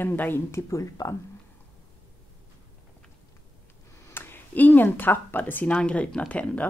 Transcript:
Ända in till pulpan. Ingen tappade sina angripna tänder.